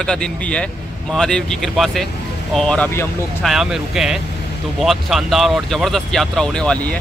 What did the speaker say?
का दिन भी है महादेव की कृपा से, और अभी हम लोग छाया में रुके हैं, तो बहुत शानदार और ज़बरदस्त यात्रा होने वाली है।